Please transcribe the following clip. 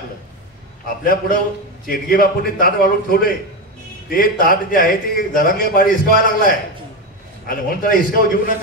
आपल्या पुढं चेंडगे बापूंनी ताट वाढून ठेवले, ते ताट जे आहे ते जरांगे पाटील हिसकावायला लागलाय आणि म्हणून त्याला हिसकाव देऊ नका.